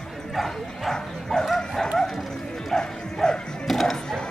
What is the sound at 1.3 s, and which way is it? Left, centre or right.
Dog, centre.